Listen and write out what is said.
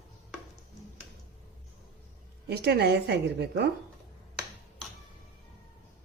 ಎಷ್ಟೇ ನಯಸಾಗಿರಬೇಕು.